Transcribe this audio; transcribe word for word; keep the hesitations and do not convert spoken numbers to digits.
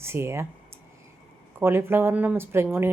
ചെയ്യുക. കോളിഫ്ലവറിനും സ്പ്രിംഗ് ഓണിയനും.